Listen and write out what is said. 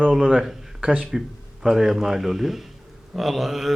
Olarak kaç bir paraya mal oluyor? Vallahi.